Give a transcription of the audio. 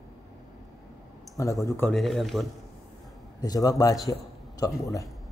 Bác nào có nhu cầu liên hệ với em Tuấn để cho bác 3 triệu chọn bộ này.